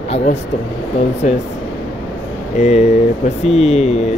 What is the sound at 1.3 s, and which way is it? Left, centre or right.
Speech, left.